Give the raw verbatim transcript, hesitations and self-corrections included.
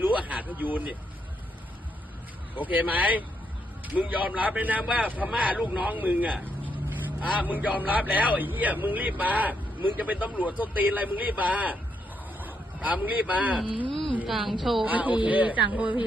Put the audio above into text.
รู้อาหารพยูนเนี่ย โอเคไหม มึงยอมรับเลยนะว่าพม่าลูกน้องมึงอ่ะ อ่า มึงยอมรับแล้วไอ้เหี้ย มึงรีบมา มึงจะเป็นตำรวจส้นตีนอะไรมึงรีบมา อ่า มึงรีบมา อืมกลางโชว์ไปที อ่าโอเค กลางโชว์ไปที